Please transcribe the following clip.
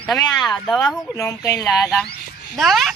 તમે આ દવા શું નોમ કઈ લાયા હતા? દવા.